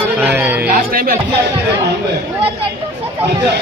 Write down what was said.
Last time.